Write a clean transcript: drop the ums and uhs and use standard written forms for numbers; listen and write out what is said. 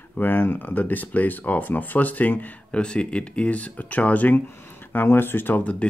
when the display is off. Now first thing, you see it is charging. Now I'm going to switch off the